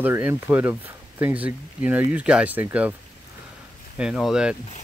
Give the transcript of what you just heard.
Other input of things that you guys think of and all that.